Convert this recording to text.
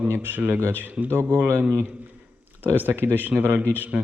Przylegać do goleni. To jest taki dość newralgiczny.